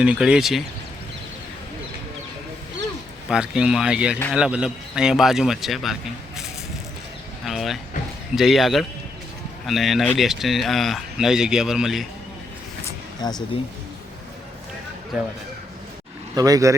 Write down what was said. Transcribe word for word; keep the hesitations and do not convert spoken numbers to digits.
નીકળીએ છીએ. પાર્કિંગમાં આવી ગયા છે, એટલે મતલબ અહીંયા બાજુમાં જ છે પાર્કિંગ. હવે જઈએ આગળ અને નવી ડેસ્ટિને નવી જગ્યા પર મળીએ. ત્યાં સુધી જય માતાજી. તો ભાઈ, ઘરે.